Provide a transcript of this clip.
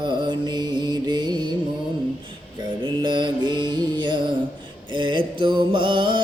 রে মন, কার লাগিয়া এত।